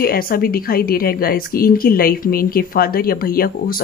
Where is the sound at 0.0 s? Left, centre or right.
Left.